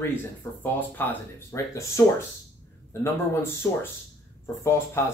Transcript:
Reason for false positives, right? The source, the number one source for false positives.